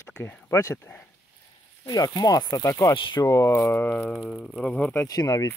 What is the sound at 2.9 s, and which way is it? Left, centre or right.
Speech, left.